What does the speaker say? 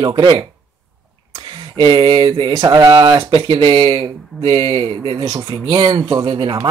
Lo cree. De esa especie de sufrimiento, de la